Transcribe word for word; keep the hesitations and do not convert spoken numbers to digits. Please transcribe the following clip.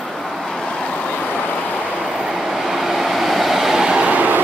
(no speech)